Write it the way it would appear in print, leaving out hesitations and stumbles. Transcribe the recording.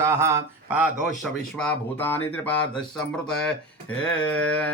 पादोष विश्वा भूतानि त्रिपादशमृत। हे।